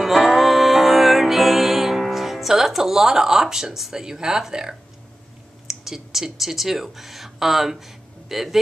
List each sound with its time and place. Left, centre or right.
0.0 s music: centre
4.0 s speech: centre